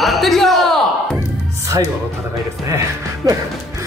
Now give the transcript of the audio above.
やってみよう。最後の戦いですね。